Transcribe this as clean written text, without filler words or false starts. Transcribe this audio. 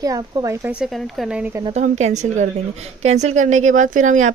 कि आपको वाईफाई से कनेक्ट करना ही नहीं करना, तो हम कैंसिल कर देंगे। कैंसिल करने के बाद फिर हम यहाँ।